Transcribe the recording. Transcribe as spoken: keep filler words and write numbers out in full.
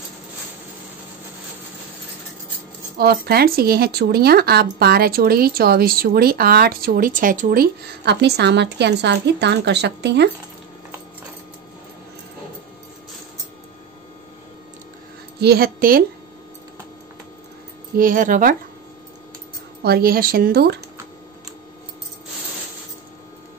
और फ्रेंड्स ये हैं चूड़ियाँ। आप बारह चूड़ी, चौबीस चूड़ी, आठ चूड़ी, छः चूड़ी अपनी सामर्थ्य के अनुसार भी दान कर सकते हैं। ये है तेल, ये है रबड़ और ये है सिंदूर।